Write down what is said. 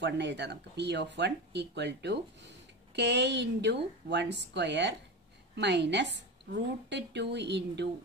One എഴുതാം നമുക്ക്. P of one equal to k into one square minus root two into.